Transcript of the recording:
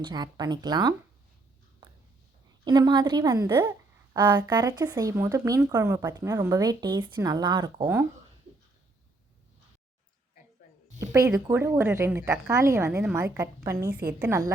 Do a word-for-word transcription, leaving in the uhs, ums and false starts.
கொஞ்சம் ஆட் பண்ணிக்கலாம். இந்த மாதிரி வந்து கரைச்சி செய்யும் போது மீன் குழம்பு பார்த்திங்கன்னா ரொம்பவே டேஸ்ட் நல்லாயிருக்கும். இப்போ இது கூட ஒரு ரெண்டு தக்காளியை வந்து இந்த மாதிரி கட் பண்ணி சேர்த்து நல்லா.